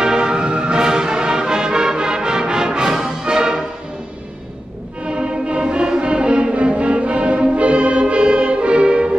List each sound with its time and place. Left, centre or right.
0.0 s music: centre
5.0 s music: right